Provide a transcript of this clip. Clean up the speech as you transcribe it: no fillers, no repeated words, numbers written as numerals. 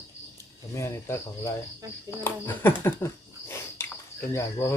แต่แม่นี่ตาเขาไร ไปกินอะไร เป็นอย่างว่า